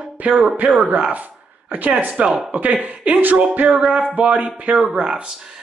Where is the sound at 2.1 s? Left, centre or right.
Right.